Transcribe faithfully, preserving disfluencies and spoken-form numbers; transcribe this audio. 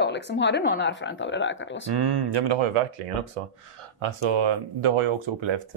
Liksom, har du någon erfarenhet av det där, Carlos? Mm, ja, men det har jag verkligen också. Alltså, det har jag också upplevt.